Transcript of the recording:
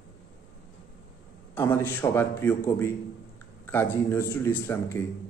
আমাদের সবার প্রিয় কবি কাজী নজরুল ইসলামকে।